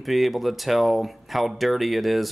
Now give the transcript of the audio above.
Be able to tell how dirty it is.